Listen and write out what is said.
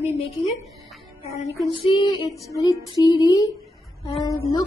Be making it, and you can see it's very 3D and it looks.